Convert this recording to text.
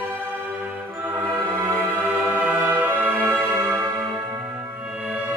(no speech)